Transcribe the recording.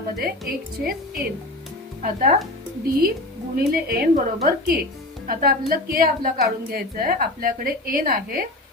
मध्ये 1 छेद एन. आता डी गुणिले एन बरोबर के. आता आपल्याला के आपला काढून घ्यायचा आहे. आपल्याकडे एन आहे.